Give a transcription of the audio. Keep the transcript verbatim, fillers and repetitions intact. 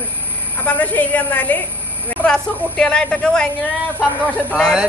അപ്പൊ എന്നാ ശരി, എന്നാല് റസു കുട്ടികളായിട്ടൊക്കെ ഭയങ്കര സന്തോഷത്തിലായിരുന്നു.